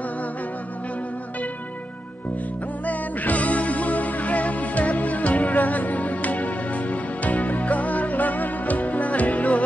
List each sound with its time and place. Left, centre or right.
2.9 s music: left